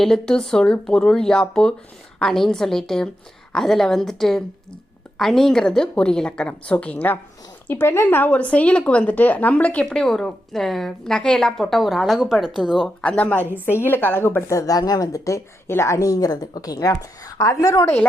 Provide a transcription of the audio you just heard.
எழுத்து, சொல், பொருள், யாப்பு, அணின்னு சொல்லிட்டு அதில் வந்துட்டு அணிங்கிறது ஒரு இலக்கணம். ஓகேங்களா? இப்போ என்னென்னா, ஒரு செய்யுளுக்கு வந்துட்டு நம்மளுக்கு எப்படி ஒரு நகையெல்லாம் போட்டால் ஒரு அழகுபடுத்துதோ அந்த மாதிரி செய்யுளுக்கு அழகுபடுத்துறது தாங்க வந்துட்டு இல்லை அணிங்கிறது. ஓகேங்களா? அதனோட.